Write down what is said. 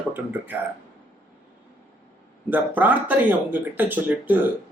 இருக்கார். இந்த பிரார்த்தனையை உங்ககிட்ட சொல்லிட்டு.